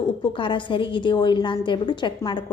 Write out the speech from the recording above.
ಉಪ್ಪು ಖಾರ ಸರಿಗಿದೆಯೋ ಇಲ್ಲ ಅಂತ ಹೇಳ್ಬಿಟ್ಟು ಚೆಕ್ ಮಾಡ್ಕೊಳ್ಳಿ.